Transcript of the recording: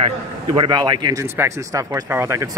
Okay. What about like engine specs and stuff, horsepower, all that good stuff?